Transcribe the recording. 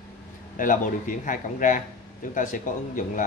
Đây là bộ điều khiển hai cổng ra. Chúng ta sẽ có ứng dụng là.